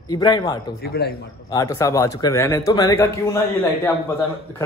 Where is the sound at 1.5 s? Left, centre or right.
Centre.